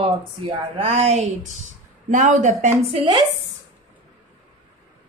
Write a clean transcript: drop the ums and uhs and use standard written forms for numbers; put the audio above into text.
You are right. Now the pencil is?